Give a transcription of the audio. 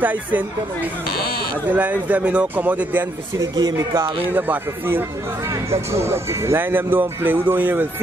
Tyson. As the Lions them, you know, come out the den to see the game because in the battlefield. The Lions them don't play, we don't hear will.